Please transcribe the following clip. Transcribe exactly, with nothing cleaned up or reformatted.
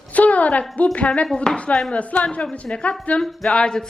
Son olarak bu pembe pofuduk slime'ı da slime çorbamın içine kattım ve artık.